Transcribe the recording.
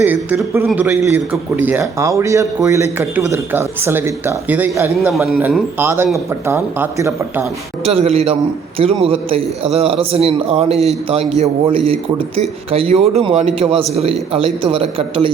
திருப்பெருந்துறையில் இருக்கக்கூடிய ஆவுடையார் கோயிலை கட்டுவதற்காக செலவிட்டார். இதை அறிந்த மன்னன் ஆதங்கப்பட்டான், ஆத்திரப்பட்டான். ஒற்றர்களிடம் திருமுகத்தை, அதாவது அரசனின் ஆணையை தாங்கிய ஓலையை கொடுத்து கையோடு மாணிக்கவாசகரை அழைத்து வர கட்டளை.